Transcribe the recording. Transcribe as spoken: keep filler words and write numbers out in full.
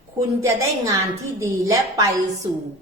คุณจะได้งานที่ดีและไปสู่